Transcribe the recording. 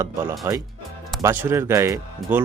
বলা হয়। বাছুরের গায়ে গোল।